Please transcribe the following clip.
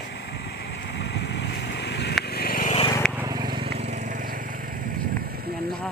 Ngan.